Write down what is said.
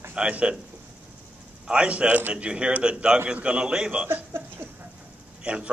I said, "Did you hear that Doug is going to leave us?" And